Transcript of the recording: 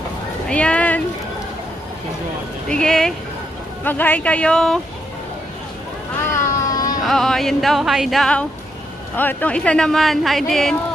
Ayan. Sige. Mag-hi kayo. Hi. Oo, ayun daw. Hi daw. Oh, itong isa naman. Hi din.